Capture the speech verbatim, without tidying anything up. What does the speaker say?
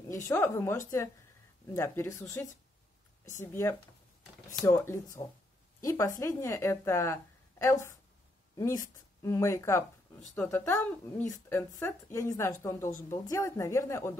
Еще вы можете, да, пересушить себе все лицо. И последнее — это Elf Mist Makeup что-то там, Mist and Set. Я не знаю, что он должен был делать. Наверное, он